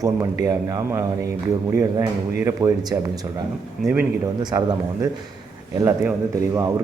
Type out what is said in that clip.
Phone பண்ணிட்டியா அப்படின்னு. ஆமாம், நீ இப்படி ஒரு முடிவு எடுத்தால் எங்கள் உயிரே போயிடுச்சு அப்படின்னு சொல்கிறாங்க. நிவின் கிட்ட வந்து சாரதாம்மா வந்து எல்லாத்தையும் வந்து தெளிவாக அவர்.